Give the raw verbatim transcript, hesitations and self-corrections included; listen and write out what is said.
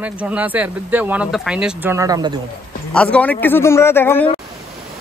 অনেক ঝর্ণা আছে, এর মধ্যে one of the finest ঝর্ণাটা আমরা দেবো। আজকে অনেক কিছু তোমরা দেখাবো।